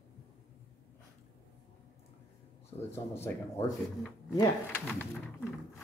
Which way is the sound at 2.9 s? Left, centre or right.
Centre.